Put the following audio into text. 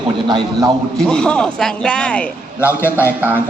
หมดยังไงเราที่นี่ โอ้สั่งได้ เราจะแตกต่าง